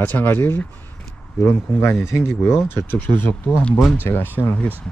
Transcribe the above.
마찬가지로 이런 공간이 생기고요. 저쪽 조수석도 한번 제가 시연을 하겠습니다.